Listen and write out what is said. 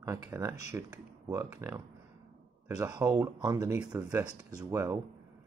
Okay, that should work now. There's a hole underneath the vest as well.